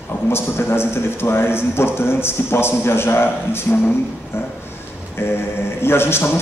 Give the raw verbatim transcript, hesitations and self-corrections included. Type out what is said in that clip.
Algumas propriedades intelectuais importantes que possam viajar, enfim, o mundo, né? É, e a gente está muito